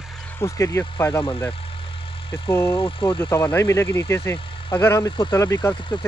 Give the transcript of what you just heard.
उसके लिए फ़ायदा मंद है। इसको उसको जो तवानाई मिलेगी नीचे से, अगर हम इसको तलब भी कर सकते थे।